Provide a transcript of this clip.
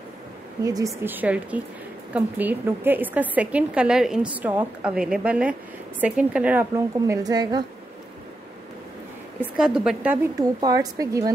ये जिसकी शर्ट की कंप्लीट लुक है। इसका second colour in stock available है, सेकंड कलर आप लोगों को मिल जाएगा। इसका दुपट्टा भी टू पार्ट्स पे गिवन।